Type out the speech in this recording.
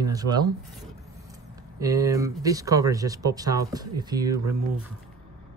As well. This cover just pops out if you remove.